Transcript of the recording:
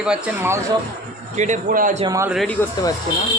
পাচ্ছেন মাল সব কেটে পড়ে আছে, মাল রেডি করতে পারছি না।